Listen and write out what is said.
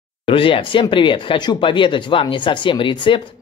Друзья, всем привет! Хочу поведать вам не совсем рецепт.